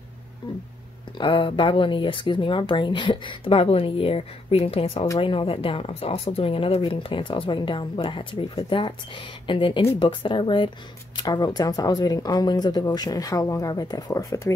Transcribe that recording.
Bible in a Year, excuse me, my brain, the Bible in a Year reading plan. So I was writing all that down. I was also doing another reading plan, so I was writing down what I had to read for that. And then any books that I read, I wrote down. So I was reading On Wings of Devotion and how long I read that for 3.